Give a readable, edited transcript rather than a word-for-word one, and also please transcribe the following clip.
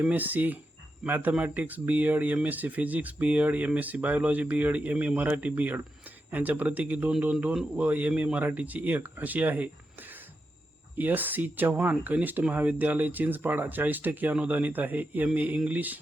MSc Mathematics B.Ed, MSc Physics B.Ed, MSc Biology B.Ed, MA Marathi B.Ed यांच्या प्रत्येकी 2 2 2 व MA मराठीची 1 अशी आहे. SC Chavan कनिष्ठ महाविद्यालय, चिंचपाडा, 40% अनुदानित आहे. MA English.